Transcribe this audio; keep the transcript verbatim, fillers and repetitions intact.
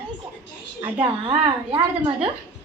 ಅದಾ? ಯಾರ್ದಮ್ಮ ಅದು?